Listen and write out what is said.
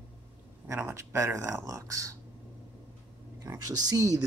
Look at how much better that looks. You can actually see the